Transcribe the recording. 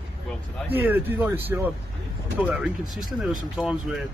Well today? Yeah, they did. Like I said, I thought they were inconsistent. There were some times where